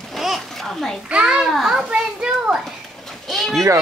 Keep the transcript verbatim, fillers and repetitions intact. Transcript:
Oh my God. I open door. You gotta.